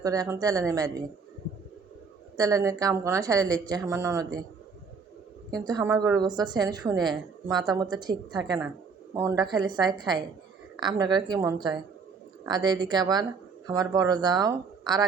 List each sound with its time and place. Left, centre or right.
0.0 s a woman's voice: centre
2.3 s a woman's voice: centre
5.5 s a woman's voice: centre